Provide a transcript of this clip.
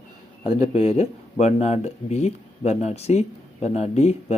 അതിന്റെ പേര് Bernard B, Bernard C, Bernard D,